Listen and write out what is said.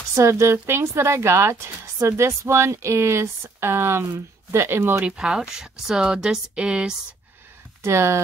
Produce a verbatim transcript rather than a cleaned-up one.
So the things that I got, so this one is um, the emoji pouch. So this is the